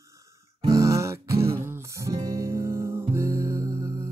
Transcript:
I can feel their.